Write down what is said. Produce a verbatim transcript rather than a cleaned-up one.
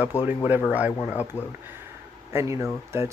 Uploading whatever I want to upload. And you know, that's